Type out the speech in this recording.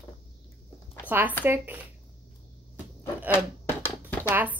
Plastic. A plastic.